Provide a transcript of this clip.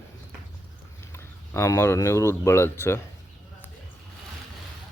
આ મારો નિવૃત્ત બળદ છે.